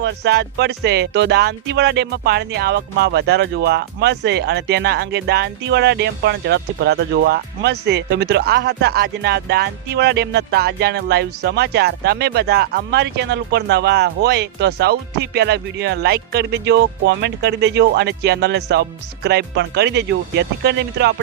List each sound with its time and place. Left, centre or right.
0.0 s speech: right